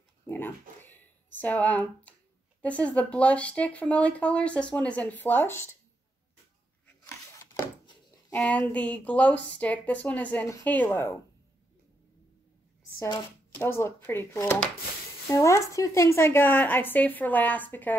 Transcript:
You know. So, this is the blush stick from LA Colors. This one is in Flushed. And the glow stick, this one is in Halo. So, those look pretty cool. The last two things I got, I saved for last because